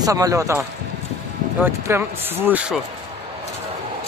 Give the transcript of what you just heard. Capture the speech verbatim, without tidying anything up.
Самолета. Вот прям слышу.